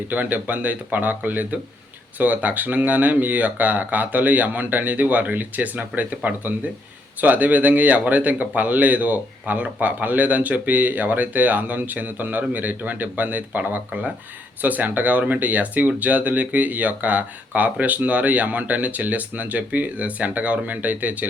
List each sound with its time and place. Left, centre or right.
0.1 s speech: right